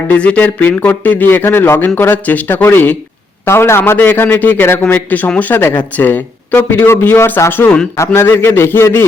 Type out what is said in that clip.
ডিজিটের পিন কোডটি দিয়ে এখানে লগ ইন করার চেষ্টা করি, তাহলে আমাদের এখানে ঠিক এরকম একটি সমস্যা দেখাচ্ছে। তো প্রিয় ভিউয়ার্স, আসুন আপনাদেরকে দেখিয়ে দিই।